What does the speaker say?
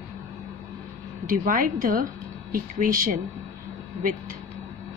Divide the equation with